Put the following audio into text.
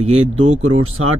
ये 2 करोड़ 60।